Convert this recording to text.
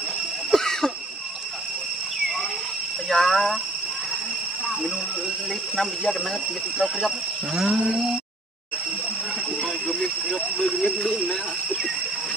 អាយ៉ា មនុស្សលេបថ្នាំវិយាកណើទៀតត្រូវគ្រៀប វាមានគ្រៀបដូចមានលឿនណា។